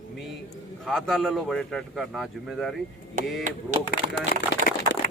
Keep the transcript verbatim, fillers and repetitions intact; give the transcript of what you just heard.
మీ ఖాతాలలో పడేటట్టుగా నా జిమ్మెదారి. ఏ బ్రోకర్ కానీ.